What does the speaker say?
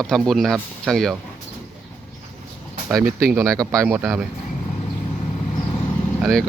ทำบุญนะครับ ช่างเหี่ยว ไป meeting ตรงไหนก็ไปหมดนะครับเนี่ย อันนี้ก็